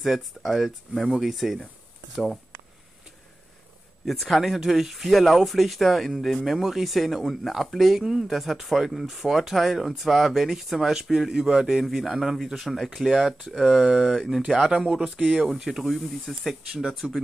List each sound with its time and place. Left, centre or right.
0.0 s speech: centre
4.0 s speech: centre
14.7 s speech: centre